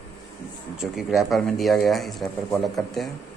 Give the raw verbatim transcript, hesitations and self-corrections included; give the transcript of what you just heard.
जो कि रैपर में दिया गया है। इस रैपर को अलग करते हैं।